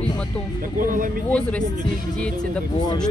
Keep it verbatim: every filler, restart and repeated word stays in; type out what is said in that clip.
О том, в каком возрасте дети, допустим,